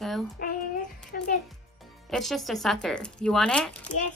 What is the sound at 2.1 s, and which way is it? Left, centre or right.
A woman's voice, centre.